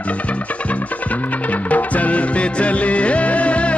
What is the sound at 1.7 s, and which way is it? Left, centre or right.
Music, left.